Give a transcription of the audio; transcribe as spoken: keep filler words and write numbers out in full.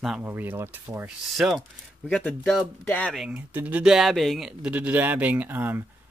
Not what we looked for. So we got the dub dabbing, the dabbing, the dabbing um.